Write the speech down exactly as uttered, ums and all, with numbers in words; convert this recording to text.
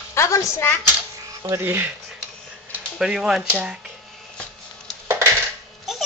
I want a snack. What do you What do you want, Jack?